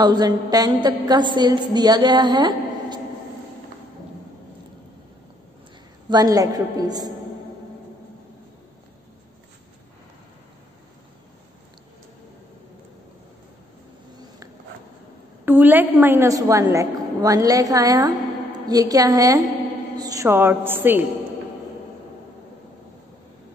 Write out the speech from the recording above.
2010 तक का सेल्स दिया गया है 1 lakh rupees. 2 lakh minus 1 lakh, 1 lakh आया। ये क्या है? Short sale.